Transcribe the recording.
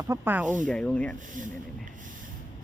พระปรางองค์ใหญ่องค์เนี้ยเนี่ย